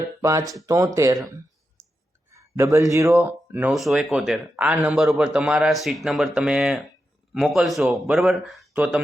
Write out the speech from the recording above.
57300971, આ નંબર ઉપર તમારા સીટ નંબર તમે મોકલશો, બરાબર? તો તમને.